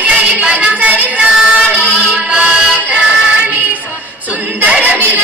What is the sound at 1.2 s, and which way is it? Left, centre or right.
Music, centre.